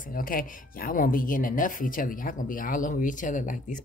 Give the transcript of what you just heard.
Okay, y'all won't be getting enough of each other. Y'all gonna be all over each other like these.